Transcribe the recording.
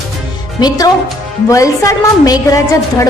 મિત્રો, વલસાડમાં મેઘરાજા ધડ.